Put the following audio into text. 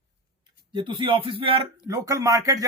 J تسیں office wear local market.